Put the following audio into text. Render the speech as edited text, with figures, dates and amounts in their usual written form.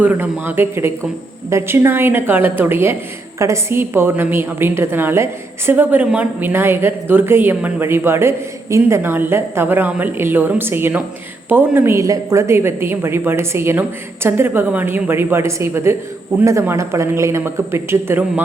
பூரணமாக கிடைக்கும். தட்சிணாயன காலத்துடைய கடைசி பௌர்ணமி அப்படின்றதுனால சிவபெருமான், விநாயகர், துர்க்கை அம்மன் வழிபாடு இந்த நாளில் தவறாமல் எல்லோரும் செய்யணும். பௌர்ணமியில் குலதெய்வத்தையும் வழிபாடு செய்யணும். சந்திர பகவானையும் வழிபாடு செய்வது உன்னதமான பலன்களை நமக்கு பெற்றுத்தரும்.